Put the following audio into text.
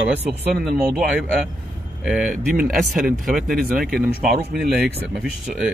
بس، وخصوصا ان الموضوع هيبقى دي من أسهل انتخابات نادي الزمالك، ان مش معروف مين اللي هيكسب، مفيش.